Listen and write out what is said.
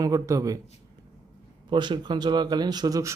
করতে হবে। প্রশিক্ষণ চলাকালীন সুযোগ।